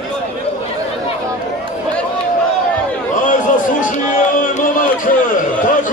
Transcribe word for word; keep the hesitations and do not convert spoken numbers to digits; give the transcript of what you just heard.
Aj, zaslužuje ovaj momak. Tako.